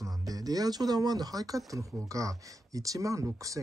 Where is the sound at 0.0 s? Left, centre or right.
Right.